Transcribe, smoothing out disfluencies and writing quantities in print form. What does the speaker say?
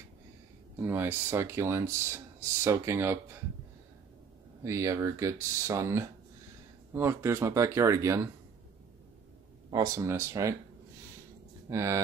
And my succulents soaking up the ever good sun. Look, there's my backyard again. Awesomeness, right?